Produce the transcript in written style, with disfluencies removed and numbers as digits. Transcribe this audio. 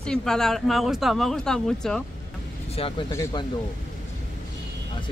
Sin palabras, me ha gustado mucho. Se da cuenta que cuando hace